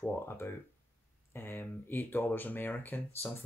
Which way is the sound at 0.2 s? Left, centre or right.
Left.